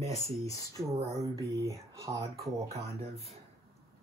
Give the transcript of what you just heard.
Messy, stroby, hardcore kind of.